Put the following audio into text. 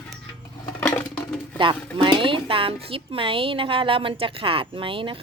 ดับไหมตามคลิปไหมนะคะ แล้วมันจะขาดไหมนะคะ